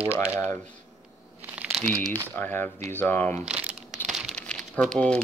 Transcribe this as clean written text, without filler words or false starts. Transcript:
I have these. I have these purple